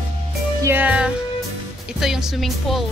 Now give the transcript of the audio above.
Yeah. Ito yung swimming pool.